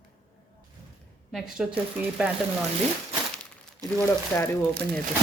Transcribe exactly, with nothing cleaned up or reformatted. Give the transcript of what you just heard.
Next వచ్చేసి ఈ ప్యాటర్న్లో అండి. ఇది కూడా ఒకసారి ఓపెన్ చేపిస్తాను.